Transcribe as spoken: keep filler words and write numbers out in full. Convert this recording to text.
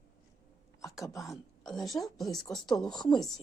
А кабан лежав близько столу в хмизі.